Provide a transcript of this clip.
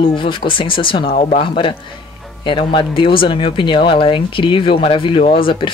Luva ficou sensacional. Bárbara era uma deusa, na minha opinião. Ela é incrível, maravilhosa, perfeita.